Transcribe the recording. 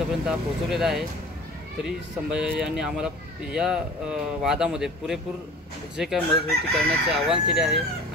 पर्यंत हा पोहोचवलेला आहे. तरी संभाजी यांनी आम्हाला या वादामध्ये पुरेपूर जे काय मदत होईल ती करण्याचे आवाहन केले आहे.